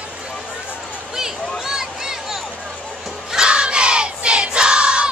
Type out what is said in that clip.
We want it all. Come and stand tall.